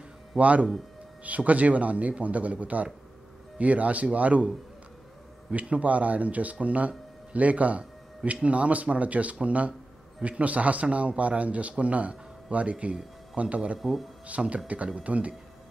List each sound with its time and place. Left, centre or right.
0.4 s speech: right
5.5 s speech: right
13.7 s speech: centre
14.2 s speech: right